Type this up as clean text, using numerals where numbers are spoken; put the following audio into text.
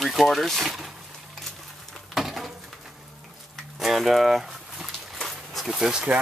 3/4. And let's get this cap.